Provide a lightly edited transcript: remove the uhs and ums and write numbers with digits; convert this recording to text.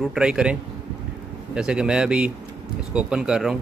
Try करें। जैसे कि मैं अभी इसको ओपन कर रहा हूँ।